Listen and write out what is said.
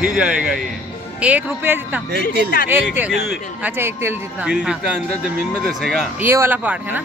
ही जाएगा ये। 1 रुपया जितना? एक तिल। एक तिल। अच्छा, एक तिल जितना। तिल जितना अंदर जमीन में धसेगा। ये वाला पार्ट है ना?